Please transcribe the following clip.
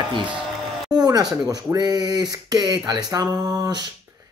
Gratis. Buenas amigos culés, ¿qué tal estamos?